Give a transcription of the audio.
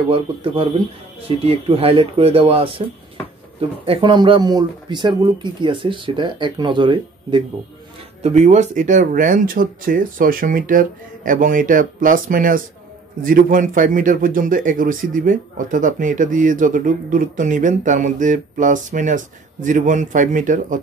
ব্যবহার করতে পারবেন, সেটি একটু হাইলাইট করে দেওয়া আছে। তো এখন আমরা মূল ফিচারগুলো কি কি আছে সেটা এক নজরে দেখব। তো ভিউয়ার্স, এটার রেঞ্জ হচ্ছে 600 মিটার এবং এটা plus minus 0.5 metre পর্যন্ত অ্যাকুরেসি দিবে। অর্থাৎ আপনি এটা দিয়ে যতটুকু দূরত্ব নেবেন তার মধ্যে plus minus 0.5 metre.